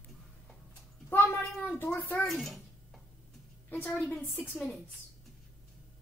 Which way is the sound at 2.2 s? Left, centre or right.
Centre.